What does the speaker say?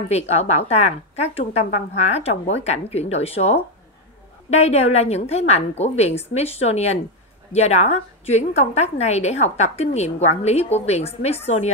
Việc ở bảo tàng, các trung tâm văn hóa trong bối cảnh chuyển đổi số. Đây đều là những thế mạnh của Viện Smithsonian. Do đó, chuyến công tác này để học tập kinh nghiệm quản lý của Viện Smithsonian.